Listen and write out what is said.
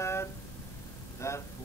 That.